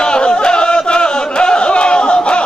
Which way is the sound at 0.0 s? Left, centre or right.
Left.